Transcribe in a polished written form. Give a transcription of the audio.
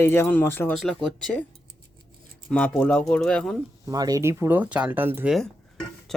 এই যে এখন মশলা ফসলা করছে মা, পোলাও করবে এখন। মা রেডি পুরো চাল টাল ধুয়ে।